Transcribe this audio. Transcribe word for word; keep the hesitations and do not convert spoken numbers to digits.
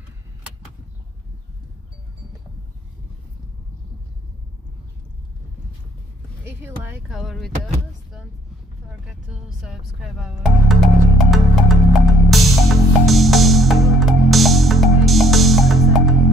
If you like our videos, don't forget to subscribe our YouTube channel. We will take your orders and.